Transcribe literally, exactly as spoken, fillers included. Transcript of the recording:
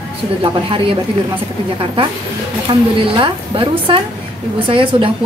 Sudah delapan hari ya berarti di rumah sakit di Jakarta. Alhamdulillah barusan ibu saya sudah pulang.